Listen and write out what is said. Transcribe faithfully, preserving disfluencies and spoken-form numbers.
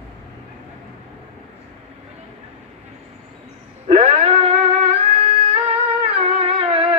لا.